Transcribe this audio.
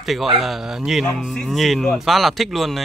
Thì gọi là nhìn phát là thích luôn này.